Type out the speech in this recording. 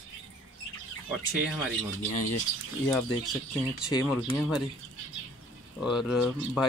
और 6 हमारी मुर्गियाँ हैं। ये आप देख सकते हैं, 6 मुर्गियाँ हमारी। और।